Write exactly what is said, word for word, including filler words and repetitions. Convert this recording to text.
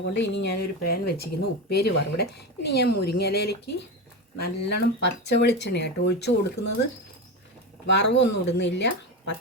അതുകൊണ്ട് ഇനി ഞാനൊരു പാൻ വെച്ചിരിക്കുന്നു ഉപ്പേരി വറവിടെ. ഇനി ഞാൻ മുരിങ്ങയിലേക്ക് നല്ലോണം പച്ച വെളിച്ചെണ്ണയായിട്ട് ഒഴിച്ചു കൊടുക്കുന്നത്. വറവൊന്നും ഇടുന്നില്ല.